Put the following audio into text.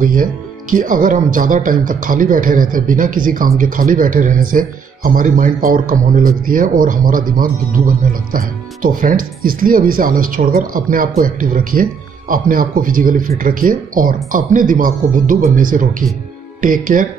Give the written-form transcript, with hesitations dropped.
गई है कि अगर हम ज़्यादा टाइम तक खाली बैठे रहते हैं, बिना किसी काम के खाली बैठे रहने से हमारी माइंड पावर कम होने लगती है और हमारा दिमाग बुद्धू बनने लगता है। तो फ्रेंड्स, इसलिए अभी से आलस छोड़कर अपने आप को एक्टिव रखिए, अपने आप को फिजिकली फिट रखिए और अपने दिमाग को बुद्धू बनने से रोकिए। Take care.